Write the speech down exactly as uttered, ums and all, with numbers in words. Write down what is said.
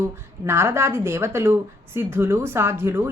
నారదాది దేవతలు, సిద్ధులు, సాధ్యులు.